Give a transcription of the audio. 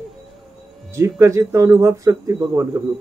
जीव का जितना अनुभव शक्ति भगवान का भी।